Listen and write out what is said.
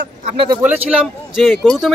আপনাদের বলেছিলাম যে গৌতমের।